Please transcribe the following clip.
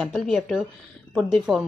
We have to put the formula.